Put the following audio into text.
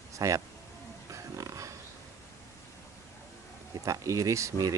Sayap. Nah, kita iris miring.